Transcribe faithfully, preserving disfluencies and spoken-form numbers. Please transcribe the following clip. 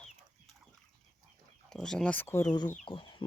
Тоже на скору руку.